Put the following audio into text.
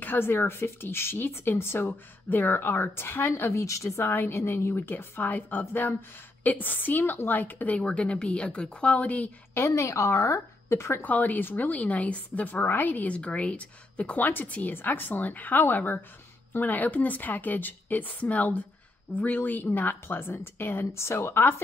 Because there are 50 sheets, and so there are 10 of each design, and then you would get 5 of them. It seemed like they were going to be a good quality, and they are. The print quality is really nice. The variety is great. The quantity is excellent. However, when I opened this package, it smelled really not pleasant. And so